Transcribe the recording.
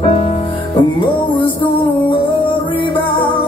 I'm always gonna worry about.